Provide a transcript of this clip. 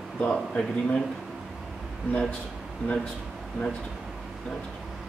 The agreement. Next, next, next, next.